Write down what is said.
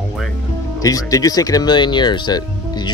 Way. Did you think in a million years that, did you